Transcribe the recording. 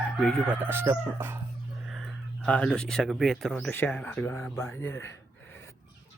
Medyo mataas na po. Halos 1 metro na siya ang haba niya.